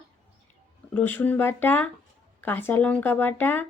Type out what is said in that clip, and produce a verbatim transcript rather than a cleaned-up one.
রসুন বাটা, কাঁচা লঙ্কা বাটা।